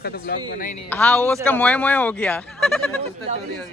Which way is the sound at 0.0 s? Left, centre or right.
Left.